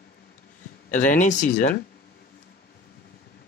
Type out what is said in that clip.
Rainy season.